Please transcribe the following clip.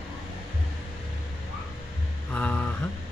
Uh-huh.